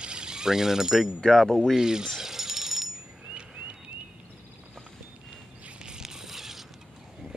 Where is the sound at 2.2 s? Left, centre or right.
Centre.